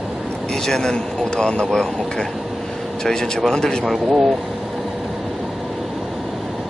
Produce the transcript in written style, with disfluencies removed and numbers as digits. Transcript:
이제는 오, 다 왔나봐요. 오케이. 자, 이젠 제발 흔들리지 말고. 오.